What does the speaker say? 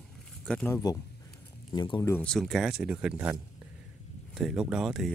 kết nối vùng, những con đường xương cá sẽ được hình thành. Thì lúc đó thì.